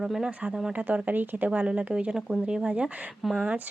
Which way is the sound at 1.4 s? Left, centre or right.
Centre.